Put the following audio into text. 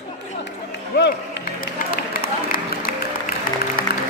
Wow.